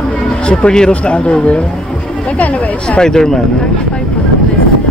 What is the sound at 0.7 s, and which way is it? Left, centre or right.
Speech, left.